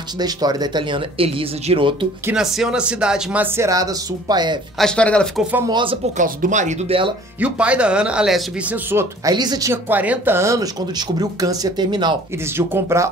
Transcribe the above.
Da história da italiana Elisa Girotto, que nasceu na cidade Macerata sul Piave. A história dela ficou famosa por causa do marido dela e o pai da Ana, Alessio Vicenzotto. A Elisa tinha 40 anos quando descobriu o câncer terminal e decidiu comprar